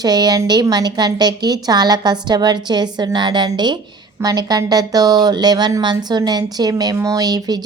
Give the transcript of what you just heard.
చేయండి. మణికంఠకి చాలా కష్టపడి చేస్తున్నాడండి. మణికంఠతో 11 మంత్స్ నుంచి మేము ఈ.